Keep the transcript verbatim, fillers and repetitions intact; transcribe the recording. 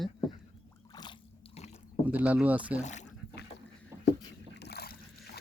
আমাদের লালু আছে।